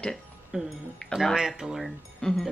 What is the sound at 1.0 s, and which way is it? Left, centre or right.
Speech, left.